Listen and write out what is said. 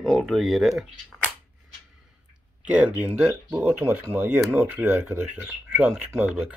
Olduğu yere geldiğinde bu otomatikman yerine oturuyor arkadaşlar. Şu an çıkmaz bakın.